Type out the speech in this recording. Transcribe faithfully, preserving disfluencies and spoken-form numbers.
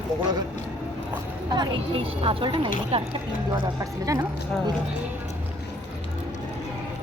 আমার এই এই আঁচলটা না, এদিকে আরেকটা পিন দেওয়া দরকার ছিল, জানো? হ্যাঁ।